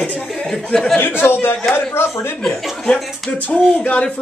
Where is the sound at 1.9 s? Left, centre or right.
Left.